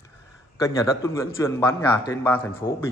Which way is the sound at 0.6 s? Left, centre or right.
Centre.